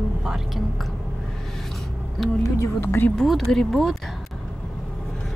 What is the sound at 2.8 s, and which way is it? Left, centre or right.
Speech, left.